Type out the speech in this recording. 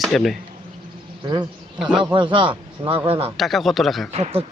এমনি? টাকা পয়সা, সোনা গয়না। টাকা কত টাকা? 70।